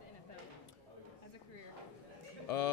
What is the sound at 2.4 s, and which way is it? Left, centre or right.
Speech, left.